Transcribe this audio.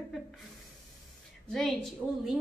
Gente, o link.